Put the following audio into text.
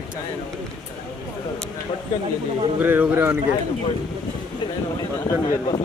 पटकन गेली. उगरे उगरे ऑन गे, पटकन गेली.